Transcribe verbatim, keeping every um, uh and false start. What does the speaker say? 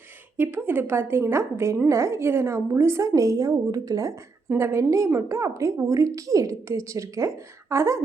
இப்போ இது பார்த்திங்கன்னா வெண்ணெய். இதை நான் முழுசாக நெய்யாக உருக்கலை, அந்த வெண்ணெயை மட்டும் அப்படியே உருக்கி எடுத்து வச்சுருக்கேன். அதை.